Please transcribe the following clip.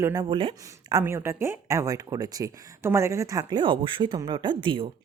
না বলে আমি ওটাকে অ্যাভয়েড করেছি। তোমাদের কাছে থাকলে অবশ্যই তোমরা ওটা দিও।